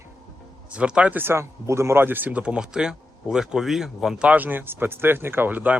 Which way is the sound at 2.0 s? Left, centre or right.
Right.